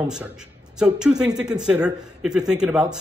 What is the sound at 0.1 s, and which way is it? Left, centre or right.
A man's voice, centre.